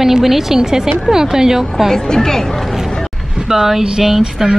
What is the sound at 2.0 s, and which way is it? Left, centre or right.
Speech, left.